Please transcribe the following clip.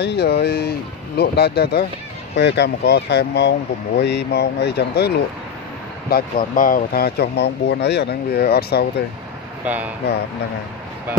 ហើយលក់ដាច់ដែរតើពេលកម្មករថែមម៉ោង6ម៉ោងអីចឹងទៅលក់ដាច់គ្រាន់បើថាចុះម៉ោង4អីអាហ្នឹងវាអត់សូវទេ។ បាទ បាទហ្នឹងហើយ។